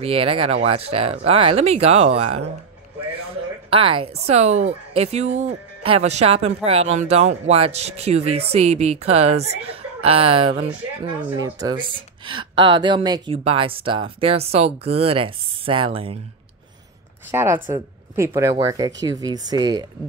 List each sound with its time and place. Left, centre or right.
0.0 s speech: right
3.7 s speech: right
17.3 s speech: centre